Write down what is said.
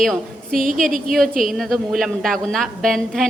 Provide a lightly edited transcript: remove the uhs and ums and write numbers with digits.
സ്വീകരിക്കുകയോ ചെയ്യുന്നത് മൂലമുണ്ടാകുന്ന ബന്ധനം.